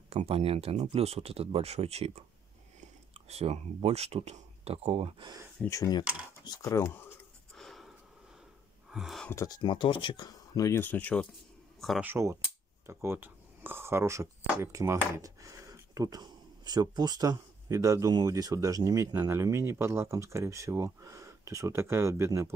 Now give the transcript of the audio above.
компоненты. Ну, плюс вот этот большой чип. Все, больше тут такого ничего нет. Вскрыл вот этот моторчик. Но единственное, что вот хорошо, вот такой вот хороший крепкий магнит. Тут все пусто. И да, думаю, вот здесь вот даже не медь, наверное, алюминий под лаком, скорее всего. То есть вот такая вот бедная.